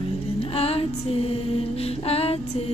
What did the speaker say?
Than I did, I did.